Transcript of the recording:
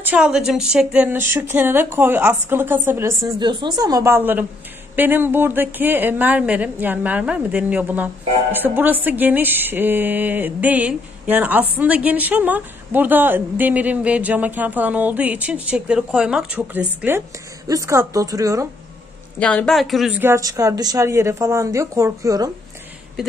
Çağla'cığım çiçeklerini şu kenara koy, askılık asabilirsiniz diyorsunuz ama ballarım, benim buradaki mermerim, yani mermer mi deniliyor buna? İşte burası geniş değil. Yani aslında geniş ama burada demirim ve camaken falan olduğu için çiçekleri koymak çok riskli. Üst katta oturuyorum. Yani belki rüzgar çıkar düşer yere falan diye korkuyorum. Bir de